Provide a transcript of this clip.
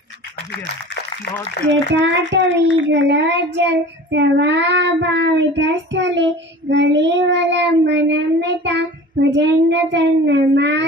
जटाटवी गलज्जल प्रवाहपावितस्थले गलेवलम्बनमिता भुजङ्गतङ्गमा.